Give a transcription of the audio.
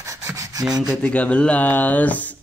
Yang ke-13.